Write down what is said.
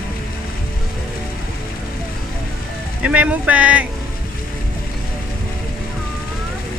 Mei move back.